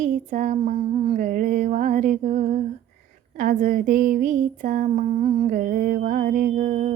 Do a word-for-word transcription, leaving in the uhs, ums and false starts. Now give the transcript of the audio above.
चा मंगळवार ग, आज देवीचा मंगळवार ग.